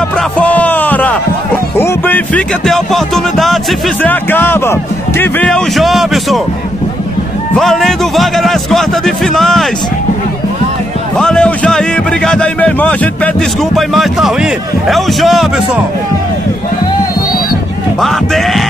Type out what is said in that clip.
Pra fora! O Benfica tem a oportunidade, se fizer acaba. Quem vem é o Jobson. Valendo vaga nas quartas de finais. Valeu, Jair, obrigado aí, meu irmão. A gente pede desculpa aí, mas tá ruim. É o Jobson. Bateu!